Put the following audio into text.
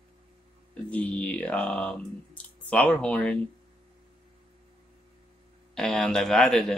The Flowerhorn, and I've added